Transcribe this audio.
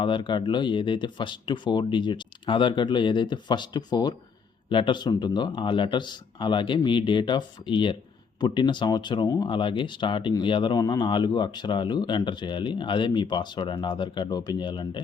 ఆధార్ కార్డులో ఏదైతే first 4 digits, Aadhaar కార్డులో ఏదైతే ఫస్ట్ 4 లెటర్స్ ఉంటుందో ఆ లెటర్స్, అలాగే మీ date of year, పుట్టిన సంవత్సరం, అలాగే స్టార్టింగ్ ఎదర ఉన్న 4 అక్షరాలు ఎంటర్ చేయాలి. అదే మీ పాస్వర్డ్ అండి ఆధార్ కార్డు ఓపెన్ చేయాలంటే.